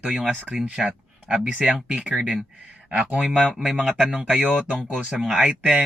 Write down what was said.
Ito yung screenshot. Bisayang Picker din. Kung may mga tanong kayo tungkol sa mga item,